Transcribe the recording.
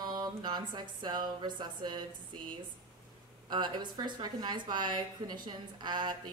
Non-sex cell recessive disease. It was first recognized by clinicians at the